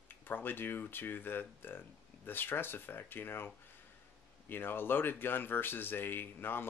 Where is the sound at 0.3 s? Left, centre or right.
Left.